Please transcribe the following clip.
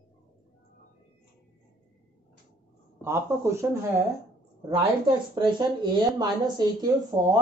आपका question है write the expression a n minus a k for।